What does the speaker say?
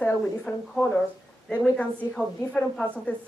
Cell with different colors, then we can see how different parts of the